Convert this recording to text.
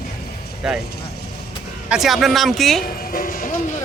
তাই। আচ্ছা, আপনার নাম কি?